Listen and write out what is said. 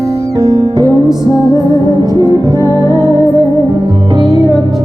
용서하길 바래. 이렇게.